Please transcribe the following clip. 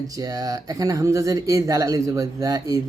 যা, এখানে হামজাজের এ জাল আলিফ জবর জা, ই।